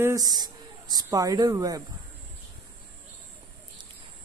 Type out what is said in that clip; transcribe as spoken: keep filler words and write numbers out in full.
This spider web.